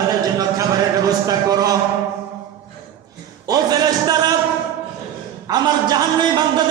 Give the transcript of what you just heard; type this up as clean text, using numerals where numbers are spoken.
তাদের জন্য খাবারের ব্যবস্থা করো। ও ফেরেশতারা, আমার জাহান্নামী বান্দাদের।